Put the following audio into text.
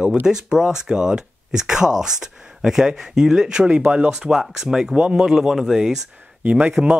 With this brass guard is cast, okay? You literally, by lost wax, make one model of one of these, you make a